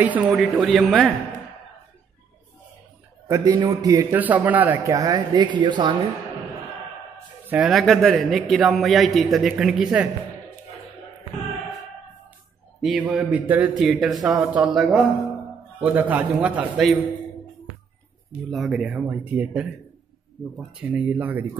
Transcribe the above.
इसमें ऑडिटोरियम में कदी न्यू थिएटर सा बना रखा है, देखियो सांग सैना गदर नेकी राम मैया चीज तो देखण की से। ये भीतर थिएटर सा चल लगा, वो दिखा दूंगा थारे ताईं। यो लाग रहा है भाई थिएटर, यो पाछे ने ये लाग रही।